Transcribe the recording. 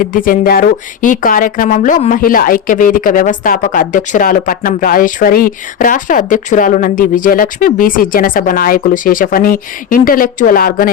చెందారు. ఈ కార్యక్రమంలో మహిళా ఐక్యవేదిక వ్యవస్థాపక అధ్యక్షురాలు పట్నం రాజేశ్వరి, రాష్ట్ర అధ్యక్షురాలు నంది విజయలక్ష్మి, బీసీ జనసభ నాయకులు శేషఫణి, ఇంటలెక్చువల్.